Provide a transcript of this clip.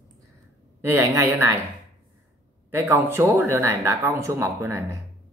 Như vậy ngay chỗ này, cái con số chỗ này đã có con số 1 chỗ này nè.